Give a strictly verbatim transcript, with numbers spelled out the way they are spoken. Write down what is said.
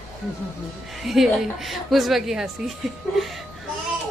पुष्पा की हंसी।